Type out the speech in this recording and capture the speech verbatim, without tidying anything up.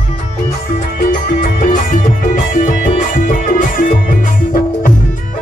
(no speech)